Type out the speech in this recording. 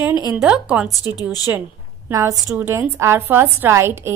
In the Constitution. Now students, our first right